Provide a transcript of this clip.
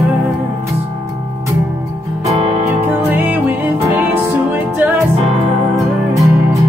You can lay with me so it doesn't hurt.